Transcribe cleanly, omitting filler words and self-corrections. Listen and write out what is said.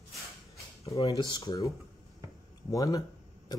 We're going to screw one